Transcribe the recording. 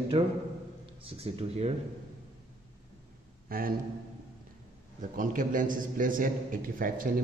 62 here, and the concave lens is placed at 85 cm.